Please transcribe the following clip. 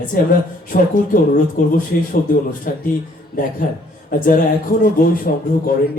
আমরা সকলকে অনুরোধ করব শেষ অবধি অনুষ্ঠানটি দেখার। আর যারা এখনো বই সংগ্রহ করেননি।